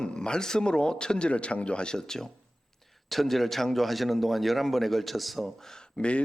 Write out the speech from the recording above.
말씀으로 천지를 창조하셨죠. 천지를 창조하시는 동안 11번에 걸쳐서 매일